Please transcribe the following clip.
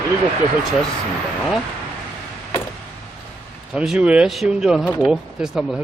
7개 설치하셨습니다. 잠시 후에 시운전하고 테스트 한번.